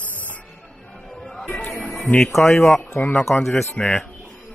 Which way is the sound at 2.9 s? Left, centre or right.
Left.